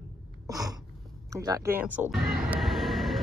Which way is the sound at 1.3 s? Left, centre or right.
Centre.